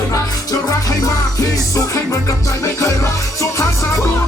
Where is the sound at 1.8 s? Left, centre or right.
Left.